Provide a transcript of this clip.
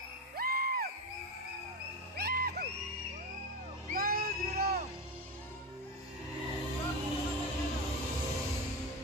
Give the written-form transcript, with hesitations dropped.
Jai Shri Ram.